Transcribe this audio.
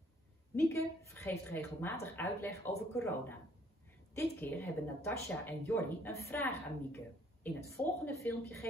Mieke geeft regelmatig uitleg over corona. Dit keer hebben Natasja en Jordi een vraag aan Mieke. In het volgende filmpje.